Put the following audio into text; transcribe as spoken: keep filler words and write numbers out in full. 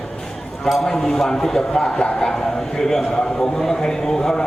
เราไม่มีวันที่จะพรากจากกันนะชื่อเรื่องเราผมก็ไม่เคยดูเขานะ